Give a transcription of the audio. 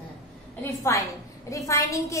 Refining. Refining के।